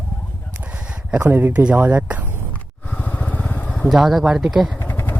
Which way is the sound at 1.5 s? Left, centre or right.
Right.